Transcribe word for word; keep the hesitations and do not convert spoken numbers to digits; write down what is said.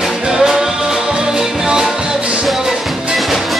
Oh, you know I love you so.